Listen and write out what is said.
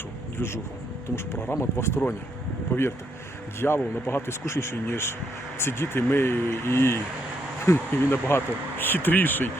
Движуху, тому що програма двостороння. Повірте, дьявол набагато іскусніший, ніж ці діти, ми і він набагато хитріший.